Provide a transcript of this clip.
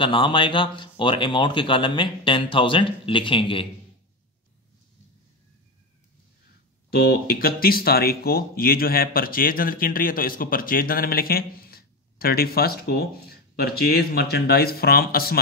का नाम आएगा और अमाउंट के कॉलम में 10,000 लिखेंगे। तो 31 तारीख को ये जो है परचेज जनरल की एंट्री है, तो इसको परचेज जनरल में लिखें। 31 को purchase merchandise from Asma.